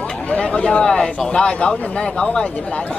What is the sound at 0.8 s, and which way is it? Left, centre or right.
Speech, centre.